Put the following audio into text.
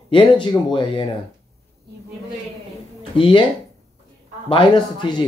얘는 지금 뭐야, 얘는? 2에 마이너스 d지.